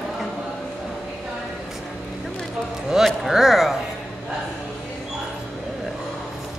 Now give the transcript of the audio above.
Come on. Good girl. Good.